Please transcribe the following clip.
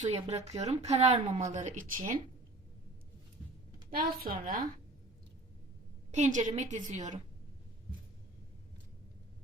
Suya bırakıyorum kararmamaları için. Daha sonra tencereme diziyorum.